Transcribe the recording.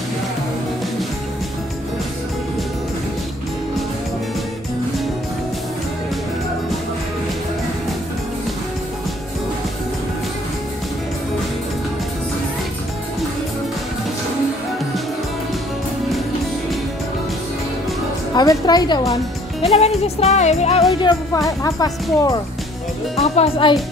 I will try that one. When I just try. I order for 4:30. Half past, I.